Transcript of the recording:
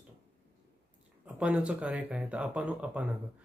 अपानाचं कार्य काय? तर अपानो अपानाग.